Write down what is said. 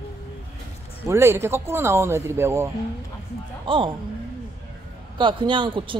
원래 이렇게 거꾸로 나오는 애들이 매워. 아, 진짜? 어. 그러니까 그냥 고추.